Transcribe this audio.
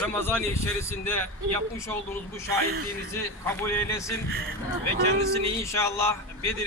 Ramazan içerisinde yapmış olduğunuz bu şahitliğinizi kabul eylesin ve kendisini inşallah Bedir